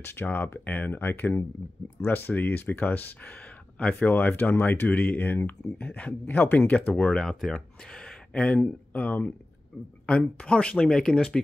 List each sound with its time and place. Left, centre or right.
0.0 s speech: left
7.2 s speech: centre
7.9 s a sound: centre
8.6 s speech: left; by 11.5 s centre